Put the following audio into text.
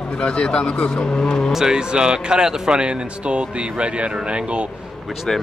ラジエーターの空気を。 So he's cut out the front end, installed the radiator and angle, which then